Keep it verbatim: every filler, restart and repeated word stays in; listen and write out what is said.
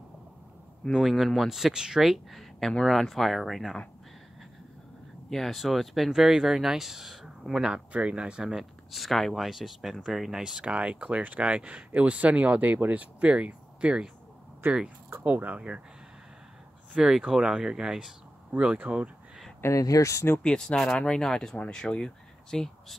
New England won six straight, and we're on fire right now. Yeah, so it's been very, very nice. Well, not very nice. I meant sky-wise. It's been very nice sky, clear sky. It was sunny all day, but it's very, very, very cold out here. Very cold out here, guys. Really cold. And then here's Snoopy. It's not on right now. I just want to show you. See?